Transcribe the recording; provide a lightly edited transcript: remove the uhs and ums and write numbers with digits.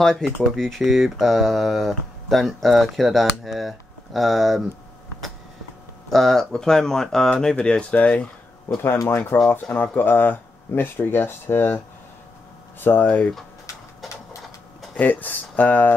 Hi people of YouTube, Killer Dan here. We're playing my new video today. We're playing Minecraft and I've got a mystery guest here. So it's